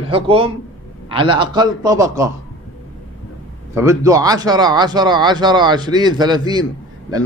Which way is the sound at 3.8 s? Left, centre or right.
Centre.